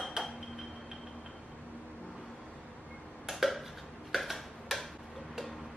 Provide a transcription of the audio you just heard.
(no speech)